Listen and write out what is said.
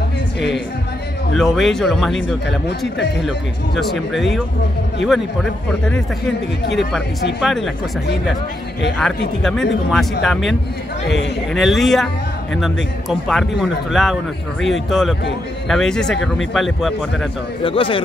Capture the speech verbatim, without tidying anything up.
Eh, lo bello, lo más lindo de Calamuchita, que es lo que yo siempre digo. Y bueno, y por, por tener esta gente que quiere participar en las cosas lindas eh, artísticamente, como así también eh, en el día en donde compartimos nuestro lago, nuestro río y todo lo que, la belleza que Rumipal le puede aportar a todos. Lo que pasa es que